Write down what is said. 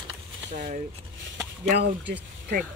So y'all just take.